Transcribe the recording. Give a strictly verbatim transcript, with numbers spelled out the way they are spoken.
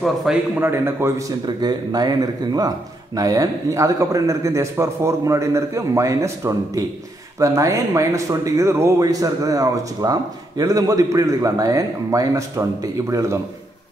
Power ஃபைவ்க்கு முன்னாடி என்ன கோஎஃபிஷியன்ட் இருக்குது? நைன் இருக்குங்களா? நைன். அதுக்கப்புறம் என்ன இருக்குது? இந்த எஸ் பவர் ஃபோருக்கு முன்னாடி என்ன இருக்குது? Minus twenty. இப்போ நைன் மைனஸ் டுவெண்ட்டிங்கிறது ரோ வைஸாக இருக்கிறத நான் வச்சுக்கலாம். எழுதும்போது இப்படி எழுதிக்கலாம், nine minus twenty இப்படி எழுதணும்.